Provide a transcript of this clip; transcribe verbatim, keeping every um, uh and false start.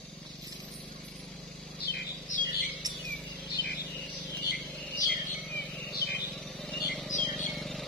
(no speech)